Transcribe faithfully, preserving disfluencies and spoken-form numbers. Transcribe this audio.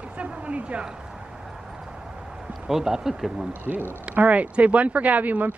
Except for when he jumps. Oh, that's a good one too. All right, save one for Gabby and one for